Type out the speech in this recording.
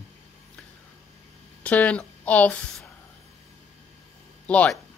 Turn off light.